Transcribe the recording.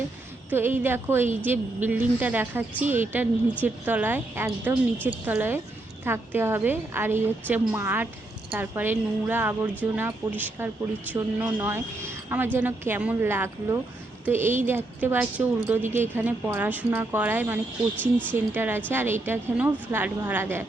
তো এই দেখো, এই যে বিল্ডিংটা দেখাচ্ছি, এইটা নিচের তলায়, একদম নিচের তলায় থাকতে হবে। আর এই হচ্ছে মাঠ, তারপরে নোংরা আবর্জনা, পরিষ্কার পরিচ্ছন্ন নয়, আমার যেন কেমন লাগলো। তো এই দেখতে পাচ্ছ উল্টো দিকে এখানে পড়াশোনা করায়, মানে কোচিং সেন্টার আছে। আর এটা এখানেও ফ্ল্যাট ভাড়া দেয়।